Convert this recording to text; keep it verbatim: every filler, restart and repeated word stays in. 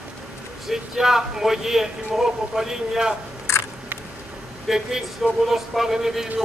Життя моє і мого покоління, дитинство було спалене війною.